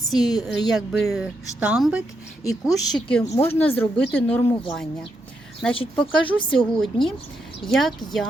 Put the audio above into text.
Ці якби штамбик і кущики можна зробити нормування. Значить, покажу сьогодні, як я.